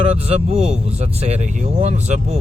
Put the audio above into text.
Забув за цей регіон, забув.